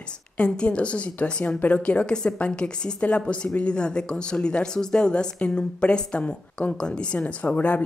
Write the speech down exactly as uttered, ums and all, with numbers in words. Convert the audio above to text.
Entiendo su situación, pero quiero que sepan que existe la posibilidad de consolidar sus deudas en un préstamo con condiciones favorables.